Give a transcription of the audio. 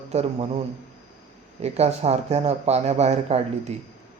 तर म्हणून एका सारथ्यानं पाण्याबाहेर काढली ती.